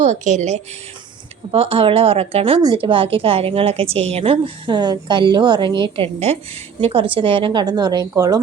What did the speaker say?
ഒക്കെ അല്ലേ. അപ്പോൾ അവളെ ഉറക്കണം, എന്നിട്ട് ബാക്കി കാര്യങ്ങളൊക്കെ ചെയ്യണം. കല്ലു ഉറങ്ങിയിട്ടുണ്ട്. ഇനി കുറച്ച് നേരം കിടന്നുറങ്ങിക്കോളും.